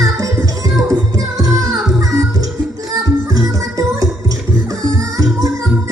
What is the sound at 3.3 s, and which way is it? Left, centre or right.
Music, right.